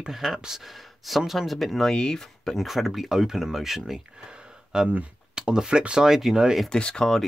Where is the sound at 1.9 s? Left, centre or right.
Centre.